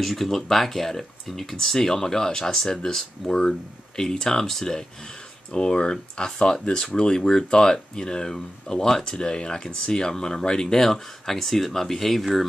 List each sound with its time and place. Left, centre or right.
0.0 s speech: centre